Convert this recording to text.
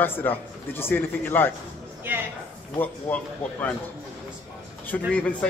Ambassador, did you see anything you liked? Yeah. What brand? Should we even say?